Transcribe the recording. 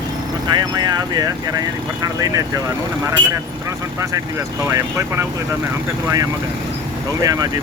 કાયમ અહીંયા આવીએ ત્યારે અહીંયાથી ફરસાણ લઈને જ જવાનું અને મારા ઘરે 365 દિવસ ખવાય એમ. કોઈ પણ આવતું હોય તમે હંપેતરું અહીંયા મગાવે, ભૌમિયામાંથી.